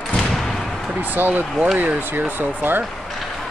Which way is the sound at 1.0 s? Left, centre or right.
Right.